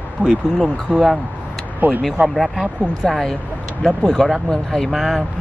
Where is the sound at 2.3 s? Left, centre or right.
Centre.